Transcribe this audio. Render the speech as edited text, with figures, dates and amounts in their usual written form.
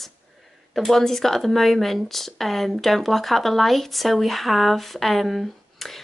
The ones he's got at the moment don't block out the light, so we have